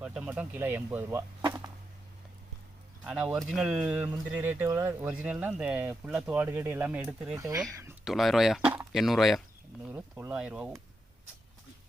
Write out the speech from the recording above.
பட்டை மட்டும் கிலோ 80 ரூபா. ஆனால் ஒரிஜினல் முந்திரி ரேட்டு எவ்வளோ? ஒரிஜினல்னால் இந்த ஃபுல்லாக தோடு கீடு எல்லாமே எடுத்து ரேட்டு எவ்வளோ? 900 ரூவாயா, 800 ரூவாயா? 800, 900 ரூபாவும்.